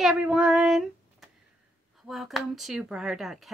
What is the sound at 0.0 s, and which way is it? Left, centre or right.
Speech, centre.